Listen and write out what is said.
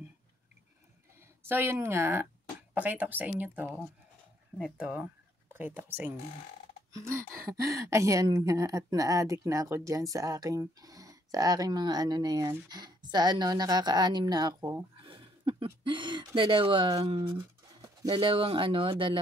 So, yun nga. Pakita ko sa inyo to. Ito. Pakita ko sa inyo. Ayan nga. At na-addict na ako dyan sa aking mga ano na yan. Sa ano, nakakaanim na ako. Dalawang ano, dalawang.